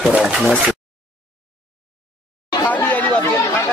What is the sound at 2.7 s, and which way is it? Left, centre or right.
Chatter, left.